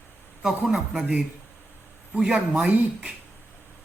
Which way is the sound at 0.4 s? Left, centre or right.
Centre.